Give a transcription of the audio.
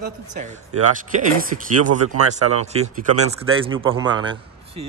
Dá tudo certo. Eu acho que é isso aqui. Eu vou ver com o Marcelão aqui. Fica menos que 10 mil pra arrumar, né?